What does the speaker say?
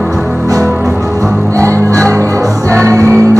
And I can say.